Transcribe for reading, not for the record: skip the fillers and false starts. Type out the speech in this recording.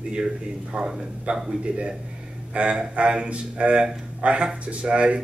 The European Parliament, but we did it. And I have to say,